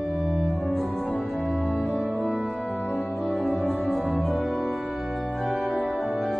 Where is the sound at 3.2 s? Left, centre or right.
Left.